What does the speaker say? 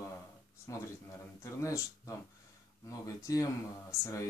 Смотрите, наверное, интернет, что там много тем, сыроедения.